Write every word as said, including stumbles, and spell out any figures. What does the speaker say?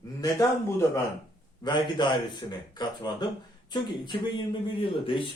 Neden burada ben vergi dairesini katmadım? Çünkü iki bin yirmi bir yılı değişik.